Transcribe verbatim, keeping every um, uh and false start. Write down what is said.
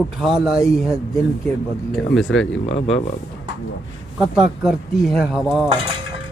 उठा लाई है दिन के बदले। क्या मिसरा है जी, वाह वाह वाह। कता करती है हवा।